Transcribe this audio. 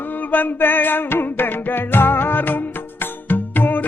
வந்த அந்தங்களாரும்.